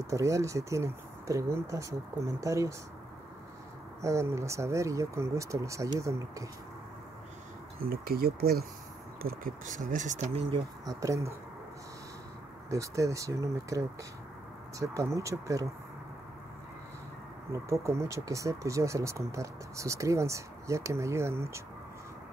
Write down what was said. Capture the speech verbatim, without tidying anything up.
Tutoriales, si tienen preguntas o comentarios, háganmelo saber y yo con gusto los ayudo en lo que, en lo que yo puedo, porque pues a veces también yo aprendo de ustedes. Yo no me creo que sepa mucho, pero lo poco mucho que sé, pues yo se los comparto. Suscríbanse, ya que me ayudan mucho.